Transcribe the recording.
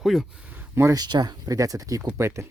Може, ще прийдеться такий купити.